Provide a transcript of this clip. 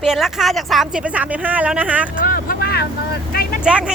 เปลี่ยนราคาจาก 30 เป็น 35 แล้วนะคะ เออเพราะว่าไก่มัน แจ้งให้